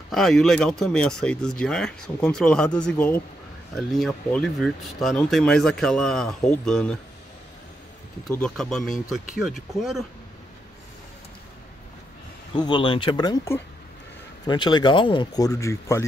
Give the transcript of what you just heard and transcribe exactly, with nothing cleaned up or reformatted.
Ah, e o legal também, as saídas de ar são controladas igual a linha Polo Virtus, tá? Não tem mais aquela roldana. Tem todo o acabamento aqui, ó, de couro. O volante é branco. O volante é legal, um couro de qualidade.